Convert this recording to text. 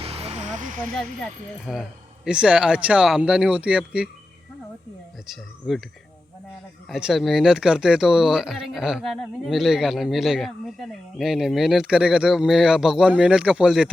और वहाँ भी पंजाबी जाती है। हाँ, इससे अच्छा आमदनी होती है आपकी? हाँ, होती है। अच्छा, गुड। बनाया लगे। अच्छा, मेहनत करते हैं तो मेहनत करेंगे तो होगा ना, मेहनत मिलेगा ना, मिलेगा। मिलता नहीं है। नहीं, मेहनत करेगा तो मैं भगवान मेहनत का फल देता।